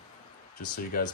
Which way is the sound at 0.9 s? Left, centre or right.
Left.